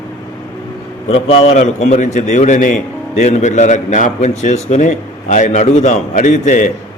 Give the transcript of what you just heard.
కృపావరాలు కుమ్మరించే దేవుడని దేవుని బిడ్డలారా జ్ఞాపకం చేసుకుని ఆయన అడుగుదాం. అడిగితే